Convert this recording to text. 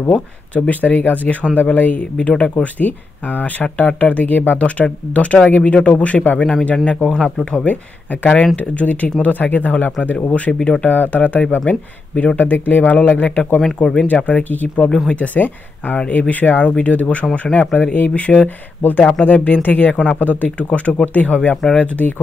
24 তারিখ আজকে সন্ধ্যাবেলায় ভিডিওটা করছি, 7টা 8টার দিকে বা 10টার আগে ভিডিওটা অবশ্যই পাবেন। আমি জানি না কখন আপলোড হবে। কারেন্ট যদি ঠিক মতো থাকে তাহলে আপনাদের অবশ্যই ভিডিওটা তাড়াতাড়ি পাবেন। ভিডিওটা দেখলে ভালো লাগলে একটা কমেন্ট করবেন যে আপনাদের কী কী প্রবলেম হইতেছে, আর এই বিষয়ে আরও ভিডিও দেবো, সমস্যা নেই। আপনাদের এই বিষয়ে বলতে আপনাদের ব্রেন থেকে এখন আপাতত একটু কষ্ট করতেই হবে। আপনারা যদি